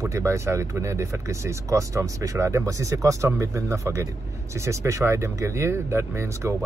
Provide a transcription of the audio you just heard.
Pote bagay sa retounen, de fèt ke se custom special item. Bon, si se custom made menm nan, forget it. Si se special item ke li ye, that means ke ou.